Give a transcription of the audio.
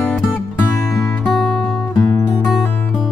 (no speech)